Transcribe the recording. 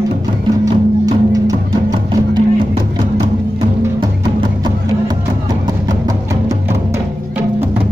(no speech)